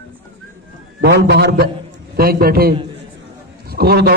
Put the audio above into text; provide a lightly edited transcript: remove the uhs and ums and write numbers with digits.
Ball बाहर फेंक बैठे। स्कोर।